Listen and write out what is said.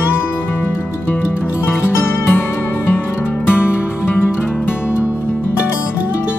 (no speech)